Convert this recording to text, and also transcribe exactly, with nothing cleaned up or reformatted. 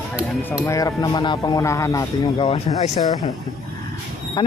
Ayan, so mahirap naman na pangunahan natin yung gawa. Ay sir. Ano?